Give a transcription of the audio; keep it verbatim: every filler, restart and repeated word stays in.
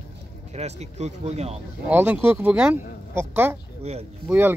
Kraska ko'k bo'lgan oldin. Oldin ko'k bo'lgan, oqqa bo'yalgan. Bo'yalgan.